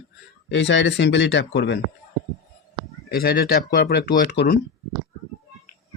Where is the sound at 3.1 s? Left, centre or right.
Left.